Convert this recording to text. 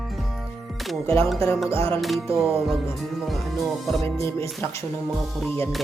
Oh, kailangan talaga mag-aral dito, mga ano, para maintindihan mo instruction ng mga Korean.